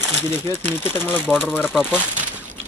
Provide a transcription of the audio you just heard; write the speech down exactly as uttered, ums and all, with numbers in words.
ये देखिए नीचे तक मतलब बॉर्डर वगैरह प्रॉपर।